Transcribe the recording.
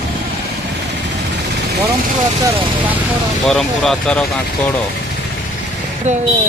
ବ୍ରହ୍ମପୁର ଆଚାର, ପାମ୍ପଡ଼। ବ୍ରହ୍ମପୁର ଆଚାର, କାଙ୍କଡ଼।